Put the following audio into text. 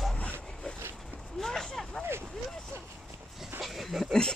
Маша, Маша.